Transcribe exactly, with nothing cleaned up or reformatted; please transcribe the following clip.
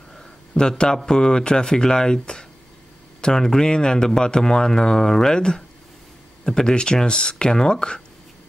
The top uh, traffic light turned green and the bottom one uh, red. The pedestrians can walk.